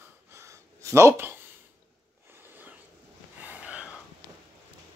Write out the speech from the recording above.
Nope.